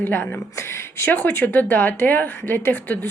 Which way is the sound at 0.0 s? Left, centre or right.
Left.